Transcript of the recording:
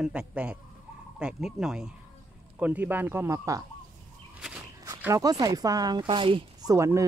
มันแตก แตกนิดหน่อย คนที่บ้านก็มาปะ เราก็ใส่ฟางไปส่วนหนึ่ง